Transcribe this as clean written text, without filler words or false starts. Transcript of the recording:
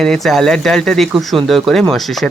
এখানে চাল আর ডালটা দিয়ে খুব সুন্দর করে মশলার সাথে।